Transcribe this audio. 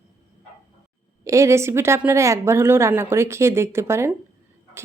এই রেসিপিটা আপনারা একবার হলেও রান্না করে খেয়ে দেখতে পারেন।